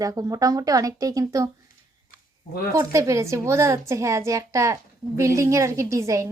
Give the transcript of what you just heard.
দেখো মোটামুটি অনেকটাই কিন্তু করতে পেরেছে, বোঝা যাচ্ছে হ্যাঁ যে একটা বিল্ডিং এর আর কি ডিজাইন।